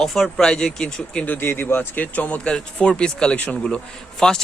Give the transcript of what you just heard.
Offer প্রাইজে কিন্তু দিয়ে দিব আজকে চমৎকার 4 পিস কালেকশনগুলো। ফার্স্ট।